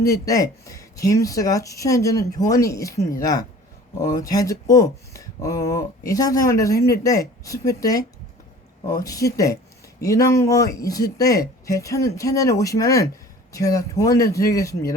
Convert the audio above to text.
힘들 때 제임스가 추천해주는 조언이 있습니다. 잘 듣고 일상생활에서 힘들 때, 슬플 때, 지칠 때 이런 거 있을 때 제 채널에 오시면은 제가 다 조언을 드리겠습니다.